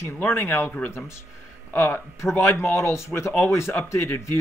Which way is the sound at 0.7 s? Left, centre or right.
Left.